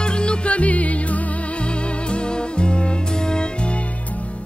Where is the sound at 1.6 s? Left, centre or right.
Left.